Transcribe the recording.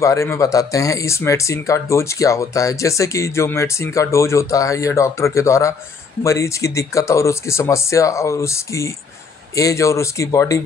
बारे में बताते हैं इस मेडिसिन का डोज क्या होता है। जैसे कि जो मेडिसिन का डोज होता है यह डॉक्टर के द्वारा मरीज की दिक्कत और उसकी समस्या और उसकी एज और उसकी बॉडी।